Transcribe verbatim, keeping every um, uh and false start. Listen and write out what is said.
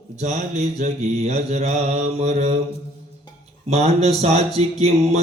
झाले जगी अजरामर. माणसाची किंमत.